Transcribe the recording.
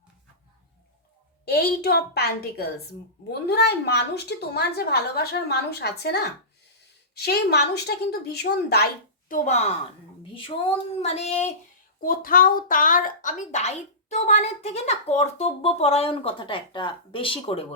Eight of Pentacles. বন্ধুরা, এই মানুষটি তোমার যে ভালোবাসার মানুষ আছে না, সেই মানুষটা কিন্তু ভীষণ দায়িত্ববান, ভীষণ মানে কোথাও তার, আমি দায়িত্ববানের থেকে না কর্তব্যপরায়ণ কথাটা একটা বেশি করে বলি।